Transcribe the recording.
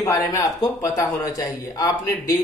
बारे में आपको पता होना चाहिए। आपने।